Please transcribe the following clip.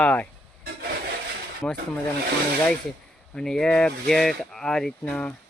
મસ્ત મજાનું પાણી જાય છે અને એક જેટ આ રીતના.